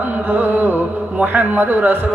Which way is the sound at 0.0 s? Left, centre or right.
Right.